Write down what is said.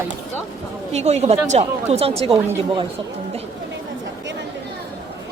이거 맞죠? 도장 찍어 오는 게 뭐가 있었던데.